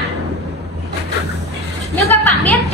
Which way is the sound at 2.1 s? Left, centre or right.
Centre.